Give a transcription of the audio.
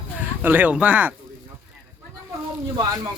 เร็วมาก มันยังบ่ห่มอยู่บ่อันมอง